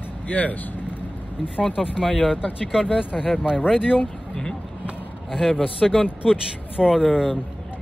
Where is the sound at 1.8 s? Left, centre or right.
Centre.